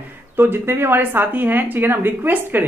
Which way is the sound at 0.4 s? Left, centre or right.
Right.